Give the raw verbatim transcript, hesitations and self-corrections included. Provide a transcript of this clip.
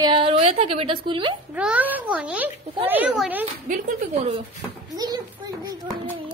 रोया था क्या बेटा स्कूल में? रोयो कोनी। रोयो कोनी। बिल्कुल भी कौन रोयो? बिल्कुल भी कोनी।